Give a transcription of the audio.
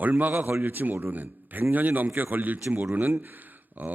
얼마가 걸릴지 모르는, 100년이 넘게 걸릴지 모르는.